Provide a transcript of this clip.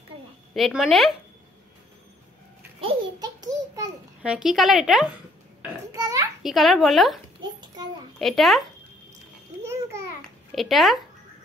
Red মানে? হ্যাঁ, কি কালার এটা? কি কালার বলো? এটা? এটা?